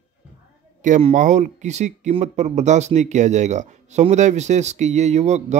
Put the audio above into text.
के माहौल किसी कीमत पर बर्दाश्त नहीं किया जाएगा। समुदाय विशेष के ये युवक।